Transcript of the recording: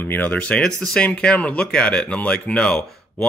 You know, they're saying it's the same camera, look at it. And I'm like, no.